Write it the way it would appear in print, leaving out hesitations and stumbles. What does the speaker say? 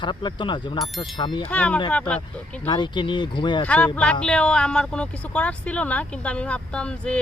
খারাপ লাগতো না যেমন আপনার স্বামী অন্য হ্যাঁ, আমার খারাপ একটা লাগতো, কিন্তু নারীকে নিয়ে ঘুমে আছে? খারাপ লাগলেও আমার কোনো কিছু করার ছিল না, কিন্তু আমি ভাবতাম যে।